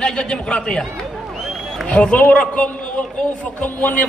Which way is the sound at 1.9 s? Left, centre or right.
Left.